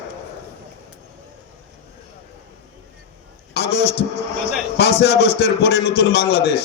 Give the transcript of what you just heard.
5 আগস্টের পরে নতুন বাংলাদেশ।